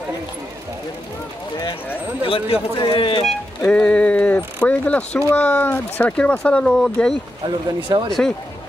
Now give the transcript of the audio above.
Puede que la suba, se la quiero pasar a los de ahí. ¿Al organizadores? Sí.